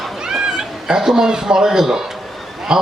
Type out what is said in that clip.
এত মানুষ মারা গেল।